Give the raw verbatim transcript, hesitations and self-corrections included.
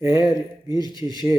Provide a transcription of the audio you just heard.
Eğer bir kişi